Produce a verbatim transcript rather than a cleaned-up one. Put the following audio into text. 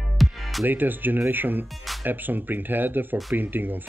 Latest generation Epson printhead for printing on